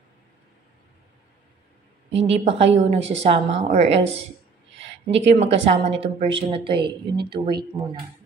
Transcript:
Hindi pa kayo nagsasama or else hindi kayo magkasama nitong person na to eh. You need to wait muna.